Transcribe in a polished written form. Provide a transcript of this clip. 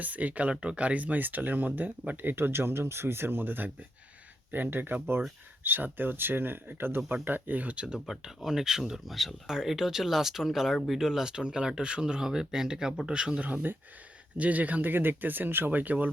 এই কালারটা কারিজমা স্টাইলের মধ্যে, বাট এটাও জমজম সুইসের মধ্যে থাকবে। প্যান্টের কাপড় সাথে হচ্ছে একটা দোপাট্টা, এই হচ্ছে দোপাট্টা, অনেক সুন্দর মাশাআল্লাহ। আর এটা হচ্ছে last one colour, ভিডিওর লাস্ট ওয়ান কালারটা সুন্দর হবে, প্যান্টের কাপড়টা সুন্দর হবে। যে যেখান থেকে দেখতেছেন সবাইকে বলবো।